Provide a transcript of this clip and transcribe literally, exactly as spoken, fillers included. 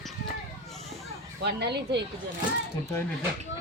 Pondali তো একটু।